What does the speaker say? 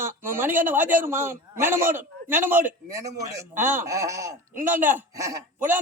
மணிகண்ட வாத்தியார் மேனமோடு மேனமோடு. மேனமோடு. இந்தாண்ட.